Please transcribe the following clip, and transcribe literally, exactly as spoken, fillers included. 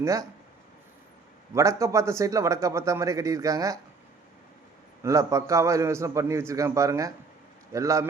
வடக்க பார்த்த சைட்டில் வடக்க பார்த்த மாதிரியே கட்டியிருக்காங்க. நல்லா பக்காவாக எலிவேஷன் பண்ணி வச்சுருக்காங்க பாருங்கள் எல்லாமே.